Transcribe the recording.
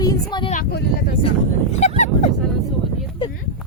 Reels मध्ये दाखवलेलं तसं.